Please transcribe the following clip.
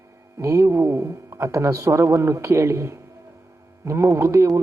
ನೀವು ಆತನ ಸ್ವರವನ್ನು ಕೇಳಿ ನಿಮ್ಮ ಹೃದಯವನ್ನು.